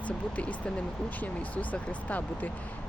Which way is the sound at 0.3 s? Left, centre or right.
Centre.